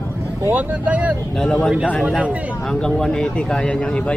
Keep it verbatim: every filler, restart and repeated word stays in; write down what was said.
two hundred lang yan. Dalawang daan lang. Hanggang one eighty kaya niyang iba.